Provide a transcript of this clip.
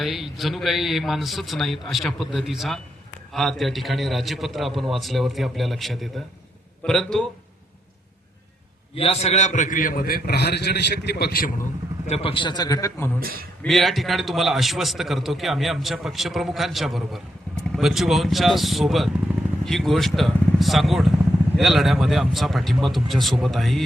जणू काही हे माणसंच नाहीत अशा पद्धतीचा हा त्या ठिकाणी राजपत्र आपण वाचल्यावरती आपल्या लक्षात येतं. परंतु या सगळ्या प्रक्रियेमध्ये प्रहार जनशक्ती पक्ष म्हणून, त्या पक्षाचा घटक म्हणून मी या ठिकाणी तुम्हाला आश्वस्त करतो की आम्ही आमच्या पक्षप्रमुखांच्या बरोबर, बच्चूभाऊंच्या सोबत ही गोष्ट सांगून या लढ्यामध्ये आमचा पाठिंबा तुमच्या सोबत आहे.